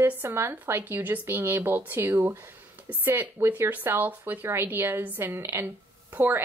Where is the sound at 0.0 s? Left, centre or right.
Right.